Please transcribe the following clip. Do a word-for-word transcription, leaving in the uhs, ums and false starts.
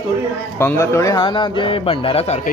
पंगत थोडी हा ना, जे भंडारा सारखं.